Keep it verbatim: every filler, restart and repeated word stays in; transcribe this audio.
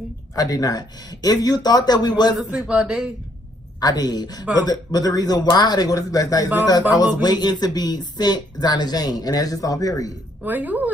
I did not. If you thought that we was asleep all day, I did. But the, but the reason why I didn't go to sleep last night is because I was waiting to be sent Dinah Jane, and that's just on period. Well, you.